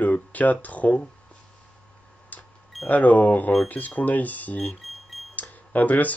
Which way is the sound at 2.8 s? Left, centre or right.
Left.